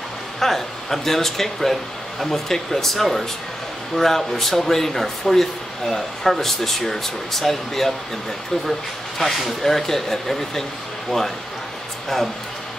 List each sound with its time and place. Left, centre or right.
0.4 s a man's voice: centre
9.2 s a man's voice: centre